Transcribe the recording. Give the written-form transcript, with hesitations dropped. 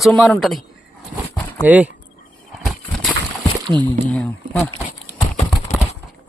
సుమారు ఉంటుంది. ఏ నీ అమ్మ.